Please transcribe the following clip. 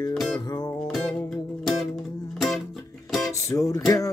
Home. So the girl.